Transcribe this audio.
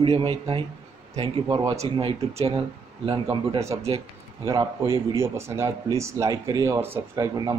Video में इतना ही। Thank you for watching my YouTube channel Learn Computer Subject. अगर आपको ये वीडियो पसंद आए, प्लीज़ लाइक करिए और सब्सक्राइब करना।